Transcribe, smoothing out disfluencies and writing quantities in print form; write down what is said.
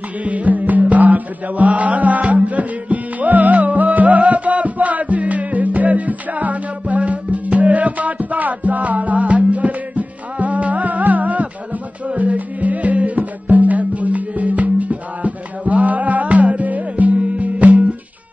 राख जवाला करेगी। ओ बाबा जी तेरी शान पर माता ताला करेगी। कलम तोड़ेगी पूंजी राख जवाला करेगी।